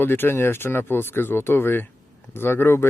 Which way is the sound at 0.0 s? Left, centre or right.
Left.